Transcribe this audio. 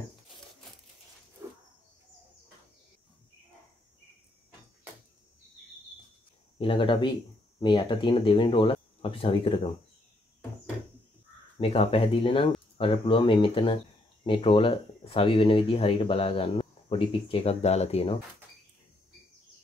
ඊළඟට අපි මේ යට තියෙන දෙවෙනි රෝල අපි සවි කරගමු. මේක අපැහැදිලි නම් ඔයාලට පුළුවන් මේ මෙතන මේ ට්‍රෝල සවි වෙන විදිය හරියට බලා ගන්න. පොඩි පික්චර් එකක් දාලා තියෙනවා.